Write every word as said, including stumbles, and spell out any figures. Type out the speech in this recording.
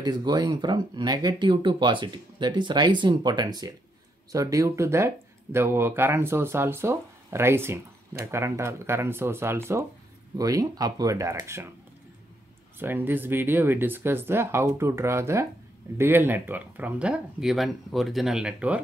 It is going from negative to positive, that is rise in potential. So due to that, the current source also rising, the current, current source also going upward direction. So in this video we discuss the how to draw the dual network from the given original network.